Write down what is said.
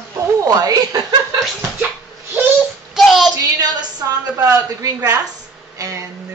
Boy. He's dead. Do you know the song about the green grass? And the